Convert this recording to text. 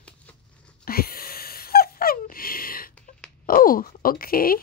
Oh, okay.